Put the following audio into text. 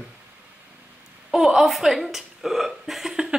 Oh, aufregend.